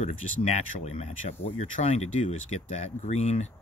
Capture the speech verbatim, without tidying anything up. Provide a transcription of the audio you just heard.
Sort of just naturally match up. What you're trying to do is get that green.